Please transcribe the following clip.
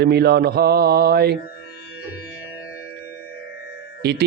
মিলন হয়। ইতি।